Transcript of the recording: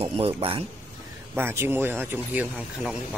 មកមើលបាន។ បាទ ជាមួយចំហៀងខាងក្នុងនេះ។